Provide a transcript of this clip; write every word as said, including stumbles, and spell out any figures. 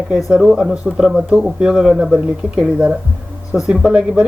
ಹೆಸರು, ಅಣುಸೂತ್ರ ಮತ್ತು ಉಪಯೋಗಗಳನ್ನು ಬರೀಲಿಕ್ಕೆ ಕೇಳಿದ್ದಾರೆ. ಸೊ ಸಿಂಪಲ್ ಆಗಿ ಬರೀ.